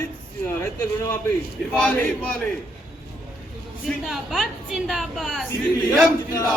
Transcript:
రైతుల రుణమాఫీ ఇవ్వాలి, ఇవ్వాలి. జిందాబాద్, జిందాబాద్. సిపిఎం.